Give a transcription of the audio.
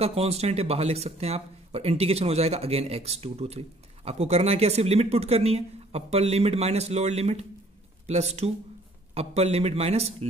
का कांस्टेंट है, बाहर लिख सकते हैं आप, और इंटीग्रेशन हो जाएगा again x 2 to 3। आपको करना क्या, सिर्फ लिमिट पुट करनी है, upper limit minus lower limit plus 2, upper limit minus।